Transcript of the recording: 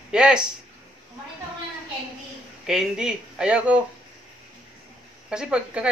Yes! Kumain ka muna ng candy. Candy. Ayaw ko. Kasi pag kakain